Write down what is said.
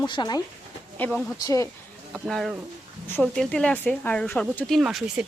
সমস্যা নাই। এবং হচ্ছে আপনার শোল তেল তেলে আছে, আর সর্বোচ্চ 3 মাস হয়েছে।